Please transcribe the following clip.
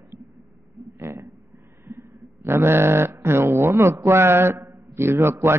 哎，那么我们观，比如说观。